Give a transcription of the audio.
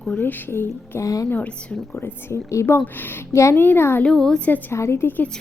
করে সেই জ্ঞান অর্জন করেছেন এবং জ্ঞানের আলো যা চারিদিকে।